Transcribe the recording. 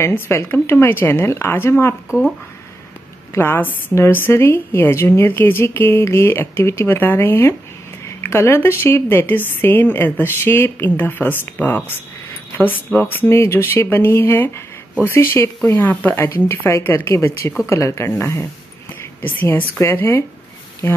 Friends, welcome to my channel. आज हम आपको क्लास नर्सरी या जूनियर केजी के लिए एक्टिविटी बता रहे हैं। Colour the shape that is same as the shape in the first box. First box में जो शेप बनी है उसी शेप को यहाँ पर आइडेंटिफाई करके बच्चे को कलर करना है। जैसे यहाँ स्क्वायर है, यहाँ।